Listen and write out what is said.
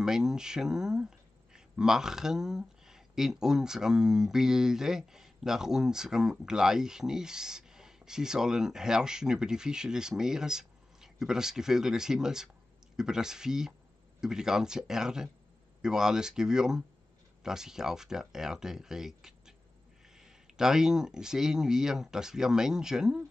Menschen machen in unserem Bilde, nach unserem Gleichnis. Sie sollen herrschen über die Fische des Meeres, über das Gevögel des Himmels, über das Vieh, über die ganze Erde, über alles Gewürm, das sich auf der Erde regt. Darin sehen wir, dass wir Menschen